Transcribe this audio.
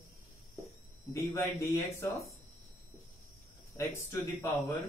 D by dx of x to the power.